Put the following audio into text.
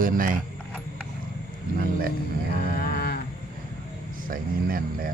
ใน นั่นแหละ ใส่นี่แน่นแล้ว